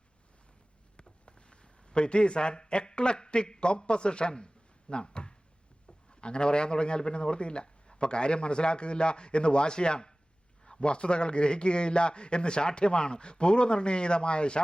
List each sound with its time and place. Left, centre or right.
1.2 s a man's voice: left